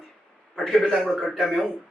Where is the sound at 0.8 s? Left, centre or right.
Centre.